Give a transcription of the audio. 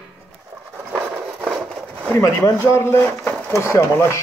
Prima di mangiarle possiamo lasciare.